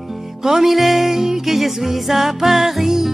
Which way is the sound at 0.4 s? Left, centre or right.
Centre.